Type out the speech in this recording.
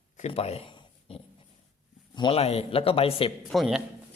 ขึ้นไป หัวไหล่แล้วก็ biceps พวกอย่างเงี้ย